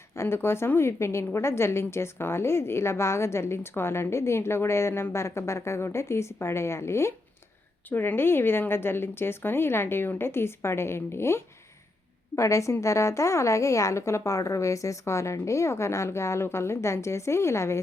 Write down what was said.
అందుకోసం ఈ పిండిని కూడా జల్లించేసుకోవాలి. ఇలా బాగా జల్లించుకోవాలండి. దీంట్లో కూడా ఏదైనా బరక బరకగా ఉంటే తీసి పడేయాలి. చూడండి, ఈ విధంగా జల్లించేసుకొని ఇలాంటివి ఉంటే తీసి పడేయండి. పడేసిన తర్వాత అలాగే యాలకుల పౌడర్ వేసేసుకోవాలండి. ఒక 4 యాలకుల్ని దంచేసి ఇలా.